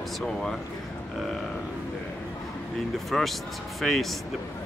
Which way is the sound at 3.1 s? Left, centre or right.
Centre.